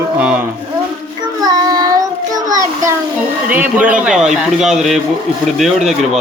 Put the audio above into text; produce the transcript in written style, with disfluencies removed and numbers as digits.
ఇప్పుడు కాదు, రేపు. ఇప్పుడు దేవుడి దగ్గర.